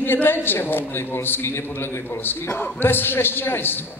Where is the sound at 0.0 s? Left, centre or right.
Left.